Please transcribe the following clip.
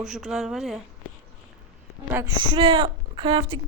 Boşluklar var ya. Bak şuraya crafting.